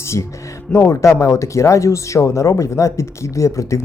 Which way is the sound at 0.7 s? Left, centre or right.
Left.